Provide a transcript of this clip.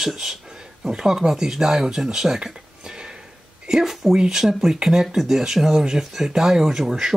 We'll talk about these diodes in a second. If we simply connected this, in other words, if the diodes were